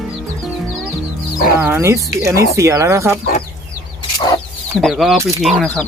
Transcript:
อันนี้เสียแล้วนะครับ เดี๋ยวก็เอาไปทิ้งนะครับ